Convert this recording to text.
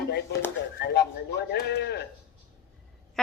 ผู้ใดเบิ่งก็ให้ร่ำให้รวยเด้อ